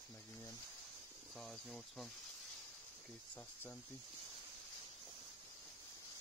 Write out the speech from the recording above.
Megint ilyen 180-200 centi.